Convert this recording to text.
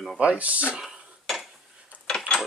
Of ice.